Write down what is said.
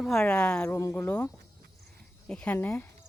ভাড়া রুমগুলো এখানে।